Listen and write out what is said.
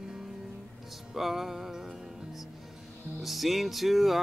Spots seem to.